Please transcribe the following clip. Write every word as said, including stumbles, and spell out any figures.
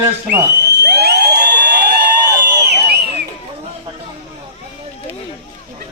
చేస్తున్నా.